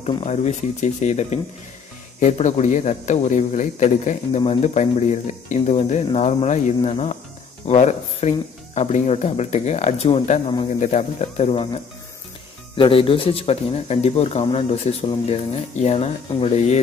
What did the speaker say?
மற்றும் அறுவை சிகிச்சை செய்த பின் ஏற்படக்கூடிய இரத்த உறைவுகளை தடுக்க இந்த மருந்து பயன்படுகிறது. இது வந்து நார்மலாக இருந்தனா வார்ஃபரின் அப்படிங்கிற ஒரு டேப்லெட்டுக்கு அட்ஜுவண்ட்டாக நமக்கு இந்த டேப்லெட்டை தருவாங்க. இதோடைய டோசேஜ் பார்த்தீங்கன்னா கண்டிப்பாக ஒரு காமனான டோசேஜ் சொல்ல முடியாதுங்க. ஏன்னா உங்களுடைய